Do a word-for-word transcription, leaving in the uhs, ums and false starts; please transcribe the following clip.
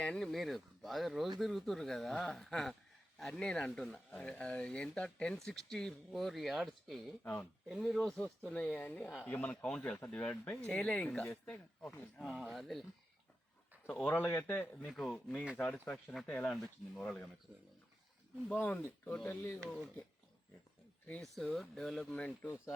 అన్ని మీరు బాగా రోజు తిరుగుతున్నారు కదా అని నేను అంటున్నా. ఆ, ఎంత ten sixty four యార్డ్స్కి అవును ఎన్ని రోస్ వస్తున్నాయి అని ఆ, ఇక మనం కౌంట్ చేయాలి sir, divide by చేయలే ఇంకా. చేస్తే ఓకే. ఆ, అదే. సో ఓవరాల్గా అయితే మీకు మీ సాటిస్ఫాక్షన్ అయితే ఎలా అనిపించింది ఓవరాల్గా మీకు? బాగుంది, totally okay. Trees development.